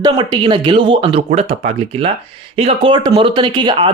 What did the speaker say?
ಮಟ್ಟಿಗಿನ ಗೆಲುವು ಅಂದ್ರೂ ಕೂಡ ತಪ್ಪಾಗ್ಲಿಕ್ಕಿಲ್ಲ. ಈಗ ಕೋರ್ಟ್ ಮರುತನಿಖೆಗೆ.